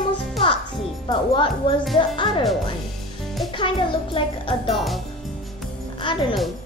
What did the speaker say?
Was Foxy, but what was the other one? It kind of looked like a dog. I don't know.